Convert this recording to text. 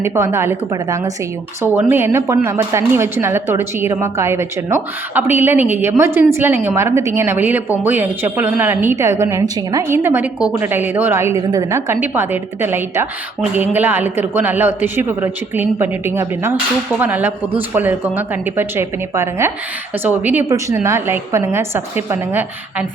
கண்டிப்பாக வந்து அழுக்குப்படதாங்க செய்யும். ஸோ ஒன்று என்ன பண்ணணும், நம்ம தண்ணி வச்சு நல்லா தொடச்சி ஈரமாக காய வச்சிடணும். அப்படி இல்லை நீங்கள் எமர்ஜென்சியில் நீங்கள் மறந்துட்டீங்க, நான் வெளியில் போகும்போது எனக்கு செப்பல் வந்து நல்லா நீட்டாக இருக்கும்னு நினச்சிங்கன்னா இந்த மாதிரி கோகோனட் ஆயில் ஏதோ ஒரு ஆயில் இருந்ததுன்னா கண்டிப்பாக அதை எடுத்துகிட்டு லைட்டாக உங்களுக்கு எங்கெல்லாம் அழுக்கு இருக்கோ நல்லா ஒரு டிஷ்யூ பேப்பர் வச்சு க்ளீன் பண்ணிட்டீங்க அப்படின்னா சூப்பராக நல்லா புதுசு போல் இருக்குங்க. கண்டிப்பாக ட்ரை பண்ணி பாருங்கள். ஸோ வீடியோ பிடிச்சிருந்ததுன்னா லைக் பண்ணுங்கள், சப்ஸ்கிரைப் பண்ணுங்கள் அண்ட்.